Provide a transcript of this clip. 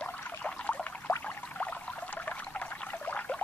(no speech)